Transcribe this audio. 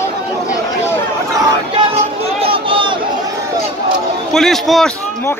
Police force.